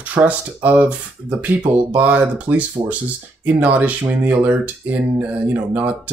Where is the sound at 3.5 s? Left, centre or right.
Right.